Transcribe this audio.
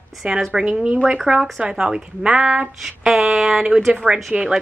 Santa's bringing me white Crocs, so I thought we could match and it would differentiate